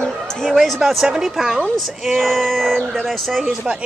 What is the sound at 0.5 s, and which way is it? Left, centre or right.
Speech, centre.